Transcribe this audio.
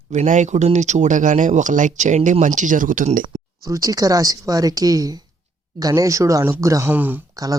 వినాయకుడిని చూడగానే ఒక లైక్ చేయండి, మంచి జరుగుతుంది. వృశ్చిక రాశి వారికి గణేశుడు అనుగ్రహం.